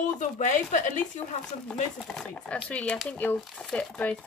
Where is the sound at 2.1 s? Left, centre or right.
Left.